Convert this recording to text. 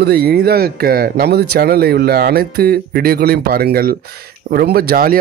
இனிதாக நமது சேனலில் உள்ள அனைத்து வீடியோக்களையும் பாருங்கள். ரொம்ப ஜாலியாக.